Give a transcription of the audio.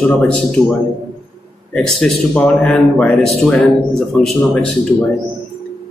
Of x into y, x raised to power n, y raised to n is a function of x into y.